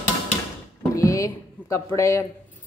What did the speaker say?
ये कपड़े।